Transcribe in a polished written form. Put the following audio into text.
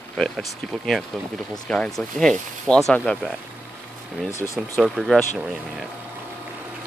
But I just keep looking at the beautiful sky and it's like, hey, flaws aren't that bad. I mean, is there some sort of progression we're aiming at?